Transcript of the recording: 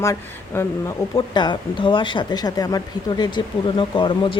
আমার ওপরটা ধোয়ার সাথে সাথে আমার ভিতরের যে পুরনো কর্ম যে।